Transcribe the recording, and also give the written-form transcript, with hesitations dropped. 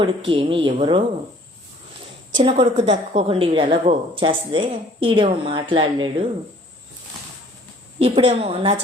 కొడుక్కి ఏమీ ఎవరో, చిన్న కొడుకు దక్కకోకుండా ఈవిడ ఎలాగో చేస్తుంది, ఈడేమో మాట్లాడలేడు. ఇప్పుడేమో నా.